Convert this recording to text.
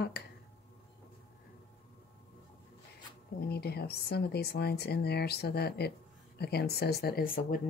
But we need to have some of these lines in there so that it, again, says that is a wooden